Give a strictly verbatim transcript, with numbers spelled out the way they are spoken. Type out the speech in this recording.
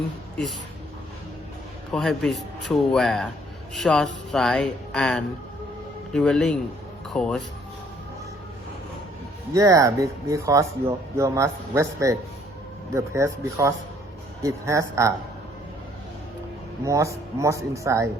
It's prohibited to wear short skirt and revealing clothes. Yeah, be- because you you must respect the place because it has a mosque mosque inside.